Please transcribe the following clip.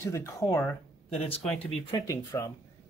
To the core that it's going to be printing from.